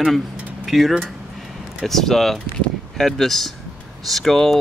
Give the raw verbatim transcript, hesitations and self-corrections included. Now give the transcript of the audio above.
Venom pewter. It's uh, had this skull.